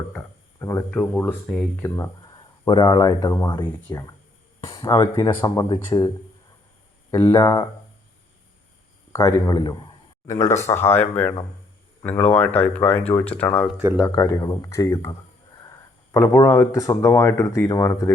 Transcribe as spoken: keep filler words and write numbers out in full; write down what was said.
നിങ്ങളേറ്റവും കൂടുതൽ സ്നേഹിക്കുന്ന ഒരാളായിട്ടത് മാറിയിരിക്കുകയാണ്. ആ വ്യക്തിനെ സംബന്ധിച്ച് എല്ലാ കാര്യങ്ങളിലും നിങ്ങളുടെ സഹായം വേണം. നിങ്ങളുമായിട്ട് അഭിപ്രായം ചോദിച്ചിട്ടാണ് ആ വ്യക്തി എല്ലാ കാര്യങ്ങളും ചെയ്യുന്നത്. പലപ്പോഴും ആ വ്യക്തി സ്വന്തമായിട്ടൊരു തീരുമാനത്തിലേക്ക്.